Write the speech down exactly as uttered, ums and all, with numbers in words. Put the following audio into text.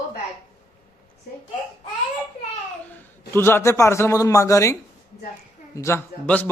Bag. Say. तू जाते parcel मधून माघारी. जा. जा, बस.